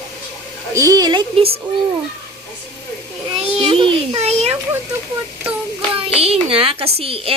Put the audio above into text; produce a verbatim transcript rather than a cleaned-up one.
Eh, like this, oh. Eh. Ayaw ko to. Eh nga, kasi.